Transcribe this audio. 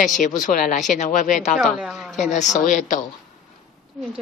写不出来了，现在歪歪倒倒，现在手也抖。